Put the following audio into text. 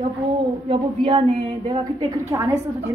여보, 여보 미안해. 내가 그때 그렇게 안 했어도.